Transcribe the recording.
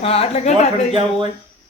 હા, એટલે ગઢા થઈ ગોઠણ ગયા હોય.